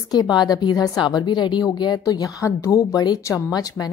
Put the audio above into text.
इसके बाद अभी इधर सांभर भी रेडी हो गया है। तो यहाँ 2 बड़े चम्मच मैंने